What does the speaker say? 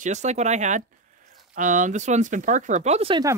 Just like what I had. This one's been parked for about the same time.